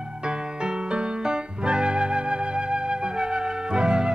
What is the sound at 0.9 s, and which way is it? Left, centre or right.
Music, right.